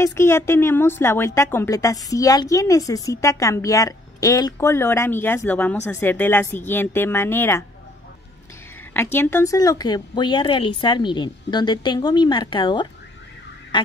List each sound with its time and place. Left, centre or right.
0.0 s a woman's voice: centre
8.9 s a woman's voice: centre
13.7 s fowl: centre